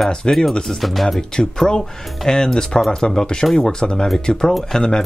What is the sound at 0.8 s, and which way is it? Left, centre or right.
Speech, centre.